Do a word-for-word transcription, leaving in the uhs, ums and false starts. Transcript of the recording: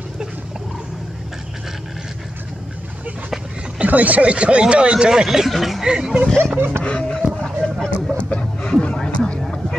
Trời trời trời trời trời.